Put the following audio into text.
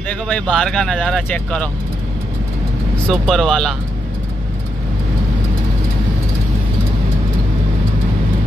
देखो भाई बाहर का नज़ारा चेक करो, सुपर वाला।